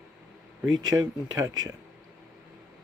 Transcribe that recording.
Reach out and touch it.